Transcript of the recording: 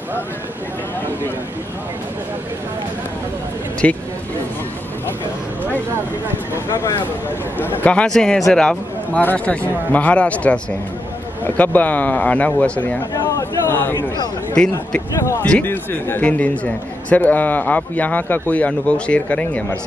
ठीक। कहाँ से हैं सर आप? महाराष्ट्र से। महाराष्ट्र से हैं। कब आना हुआ सर यहाँ? 3 दिन से हैं। सर आप यहाँ का कोई अनुभव शेयर करेंगे हमारे साथ?